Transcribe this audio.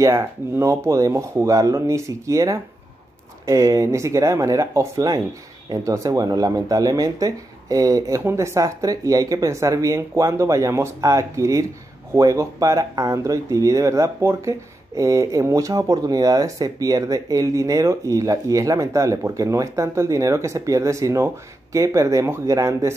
Ya no podemos jugarlo ni siquiera de manera offline. Entonces, bueno, lamentablemente es un desastre y hay que pensar bien cuando vayamos a adquirir juegos para Android TV de verdad, porque en muchas oportunidades se pierde el dinero y es lamentable porque no es tanto el dinero que se pierde, sino que perdemos grandes